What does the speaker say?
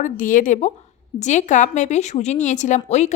দিয়ে দেব যে কাপ মেপে সুজি নিয়েছিলাম ওই।